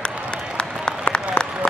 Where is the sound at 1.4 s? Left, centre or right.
Left.